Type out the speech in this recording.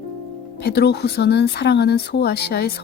베드로 후서는 사랑하는 소아시아의